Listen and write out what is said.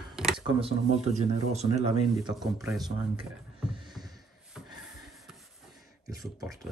Siccome sono molto generoso nella vendita, ho compreso anche il supporto.